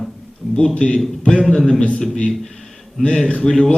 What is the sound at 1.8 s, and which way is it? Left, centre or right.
Speech, left.